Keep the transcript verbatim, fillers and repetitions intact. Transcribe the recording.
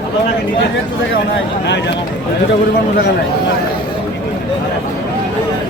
দুটো গরু জায়গা নাই।